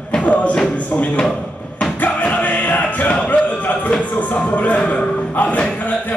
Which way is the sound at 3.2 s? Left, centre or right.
Left.